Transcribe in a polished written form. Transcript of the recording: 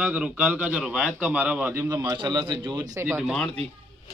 करूँ, कल का जो रवायत का हमारा वॉल्यूम था माशाल्लाह से, जो जितनी डिमांड थी।